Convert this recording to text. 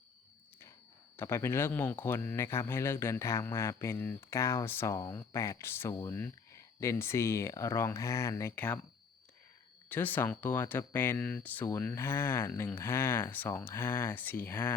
ต่อไปเป็นเลิกมงคลนะครับ ให้เลิกเดินทางมาเป็น 9280 เด่น 4 รอง 5 นะครับ ชุด 2 ตัวจะเป็น 05 15 25 45